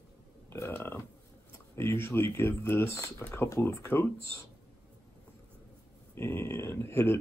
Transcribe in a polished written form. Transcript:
I usually give this a couple of coats and hit it